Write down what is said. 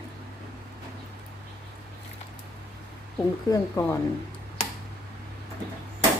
ปรุงเครื่องก่อน